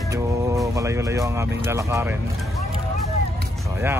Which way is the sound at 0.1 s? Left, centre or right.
Centre.